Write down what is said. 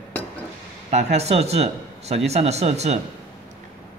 打开设置，手机上的设置。